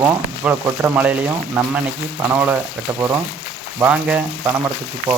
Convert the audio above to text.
இவ்வளோ கொட்டுற மழையிலையும் நம்ம இன்னைக்கு பனை ஓலை வெட்ட போகிறோம். வாங்க பனை மரத்துக்கு.